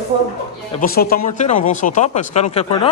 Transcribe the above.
Eu vou soltar o morteirão. Vamos soltar, pai? Esse cara não quer acordar?